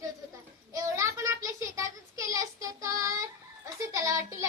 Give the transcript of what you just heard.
होता. एवढा आपण आपल्या शेतातच केले असते तर, असे त्याला वाटू.